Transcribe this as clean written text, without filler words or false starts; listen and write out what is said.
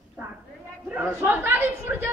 Tak. Co tady furt?